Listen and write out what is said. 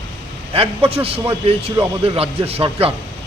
এক বছর সময় পেয়েছিল আমাদের রাজ্যের সরকার।